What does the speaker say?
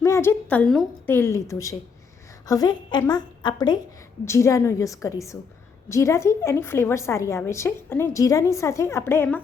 મેં આજે તલનું તેલ લીધું છે. હવે એમાં આપણે જીરાનો યુઝ કરીશું. જીરાથી એની ફ્લેવર સારી આવે છે અને જીરાની સાથે આપણે એમાં.